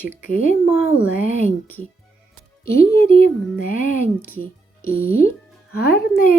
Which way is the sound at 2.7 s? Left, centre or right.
Left.